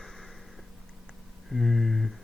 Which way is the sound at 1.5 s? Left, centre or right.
Centre.